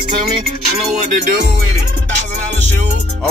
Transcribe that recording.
To me, I know what to do with it. $1,000 shoes.